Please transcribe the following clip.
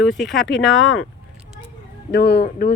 ดูสิคะพี่น้อง ดูดู